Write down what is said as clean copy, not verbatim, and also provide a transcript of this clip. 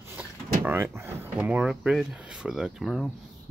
Alright, one more upgrade for the Camaro.